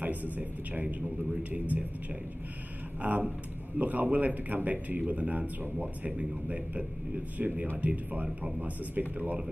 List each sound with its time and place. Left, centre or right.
0.4 s speech: right
3.0 s speech: right